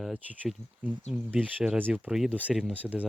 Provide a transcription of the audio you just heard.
Чуть-чуть більше разів проїду, все рівно сюди.